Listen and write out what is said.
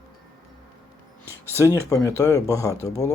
Синіх, пам'ятаю, багато було.